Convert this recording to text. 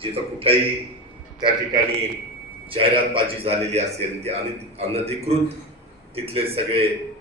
जिथं कुठेही त्या ठिकाणी जाहिरातबाजी झालेली असेल, ते अनधिकृत तिथले सगळे.